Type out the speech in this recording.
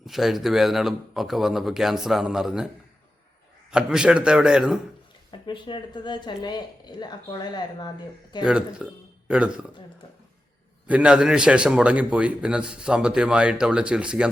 ശരീരത്തിൽ വേദനകളും ഒക്കെ വന്നപ്പോൾ ക്യാൻസർ ആണെന്നറിഞ്ഞ് അഡ്മിഷൻ എടുത്ത എവിടെയായിരുന്നു? അഡ്മിഷൻ എടുത്തത് ചെന്നൈയിൽ അപ്പോളോയിലായിരുന്നു ആദ്യം. എടുത്തത്. പിന്നെ അതിനുശേഷം മുടങ്ങിപ്പോയി. പിന്നെ സാമ്പത്തികമായിട്ട് അവളെ ചികിത്സിക്കാൻ.